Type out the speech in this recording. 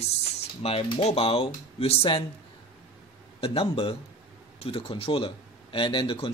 My mobile will send a number to the controller, and then the